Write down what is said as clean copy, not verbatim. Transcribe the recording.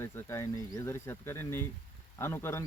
काय नाही, हे जर शेतकऱ्यांनी अनुकरण.